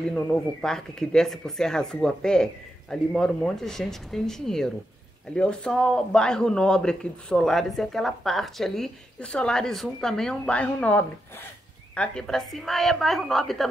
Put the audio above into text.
Ali no novo parque que desce por Serra Azul a pé, ali mora um monte de gente que tem dinheiro. Ali é só o bairro nobre aqui do Solares, e aquela parte ali, e Solares 1 também é um bairro nobre. Aqui pra cima é bairro nobre também.